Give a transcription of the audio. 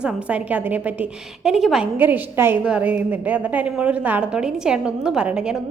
സംസാരിക്കാം അതിനെപ്പറ്റി, എനിക്ക് ഭയങ്കര ഇഷ്ടമായി എന്ന് പറയുന്നുണ്ട്. എന്നിട്ട് അനുമോളൊരു നാണത്തോടെ ഇനി ചേട്ടനൊന്നും പറയണ്ട, ഞാനൊന്നും.